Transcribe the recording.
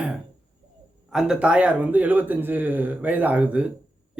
அந்த தாயார் வந்து 75 வயது ஆகுது.